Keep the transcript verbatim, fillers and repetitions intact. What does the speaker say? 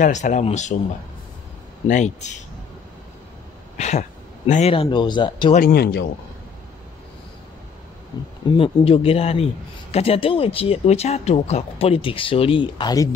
Salaamu Musumba night, naye era ndowooza tewali nnyo njawulo. Njogera ani kati ate wekyatuuka ku politics oli ali.